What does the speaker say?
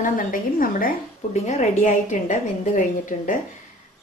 എന്നുണ്ടെങ്കിൽ നമ്മുടെ pudding ready ആയിട്ടുണ്ട്, വെന്ത് കഴിഞ്ഞിട്ടുണ്ട്.